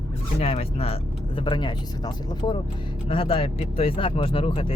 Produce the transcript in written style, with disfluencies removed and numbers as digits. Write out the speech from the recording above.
Зупиняємось на забороняючий сигнал світлофору. Нагадаю, під той знак можна рухатись.